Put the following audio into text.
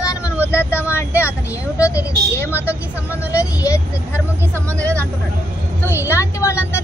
అని మనం వదిలేద్దామా అంటే అతను ఏమిటో తెలియదు, ఏ మతంకి సంబంధం లేదు, ఏ ధర్మంకి సంబంధం లేదు అంటున్నాడు. సో ఇలాంటి వాళ్ళందరినీ.